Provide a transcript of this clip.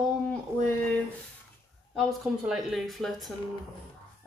It always comes with like leaflets and